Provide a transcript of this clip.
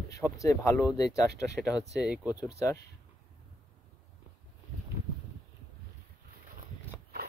সবচেয়ে ভালো যে চাষটা সেটা হচ্ছে এই কচুর চাষ।